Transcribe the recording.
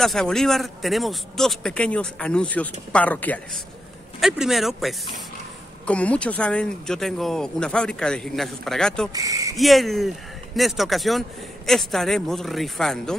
Plaza Bolívar tenemos dos pequeños anuncios parroquiales. El primero, pues, como muchos saben, yo tengo una fábrica de gimnasios para gato y en esta ocasión estaremos rifando.